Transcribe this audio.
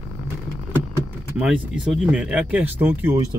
Mas isso é o de menos. É a questão que hoje também.